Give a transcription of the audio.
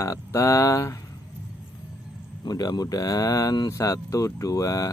Rata. Mudah-mudahan 1, 2.